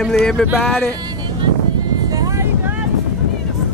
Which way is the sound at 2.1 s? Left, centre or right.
Right.